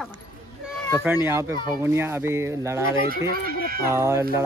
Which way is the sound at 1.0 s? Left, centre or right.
Centre.